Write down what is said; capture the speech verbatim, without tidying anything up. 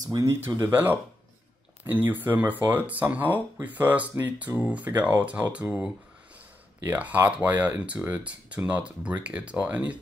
We need to develop a new firmware for it somehow. We first need to figure out how to yeah, hardwire into it to not brick it or anything.